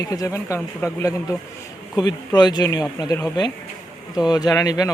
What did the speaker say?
দেখে যাবেন, কারণ প্রোডাক্টগুলো কিন্তু খুবই প্রয়োজনীয় আপনাদের হবে। তো যারা নেবেন।